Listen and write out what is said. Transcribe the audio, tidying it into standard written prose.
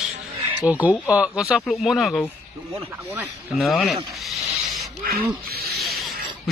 អូគ្រូអឺកូនសិស្សភ្លក់មុនហ៎គ្រូ លក់មុន ដាក់មុនហ្នឹង ហ្នឹងនេះ។